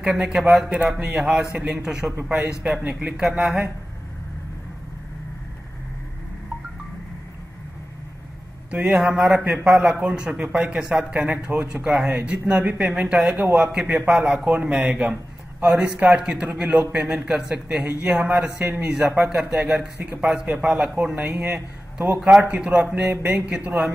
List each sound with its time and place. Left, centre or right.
0.0 s a man's voice: centre
8.6 s a man's voice: centre
9.7 s a man's voice: centre